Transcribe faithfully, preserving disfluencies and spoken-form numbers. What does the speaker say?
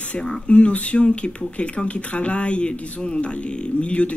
C'est une notion qui, pour quelqu'un qui travaille, disons, dans les milieux de